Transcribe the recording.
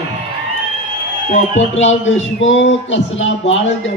पोपटराव देशमुख कसला बाळ.